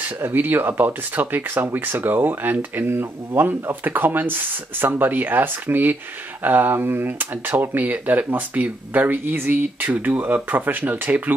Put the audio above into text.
A video about this topic some weeks ago, and in one of the comments somebody asked me and told me that it must be very easy to do a professional tape loop.